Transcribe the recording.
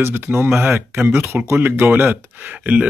يثبت ان هم hack، كان بيدخل كل الجولات.